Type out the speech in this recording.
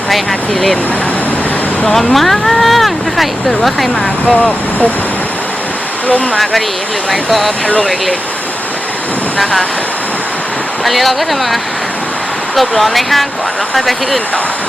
ไปฮาจิเรนนะคะ ร้อนมาก ถ้าใครเกิดว่าใครมาก็พก ร่มมาก็ดี หรือไม่ก็พัดลมเล็กๆนะคะ ตอนนี้เราก็จะมา หลบร้อนในห้างก่อนแล้วค่อยไปที่อื่นต่อ